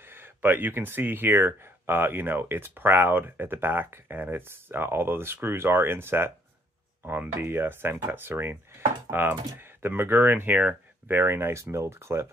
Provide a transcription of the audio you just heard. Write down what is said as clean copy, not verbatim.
But you can see here, you know, it's proud at the back, and it's, although the screws are inset on the Sencut Serene. The Maguran here, very nice milled clip.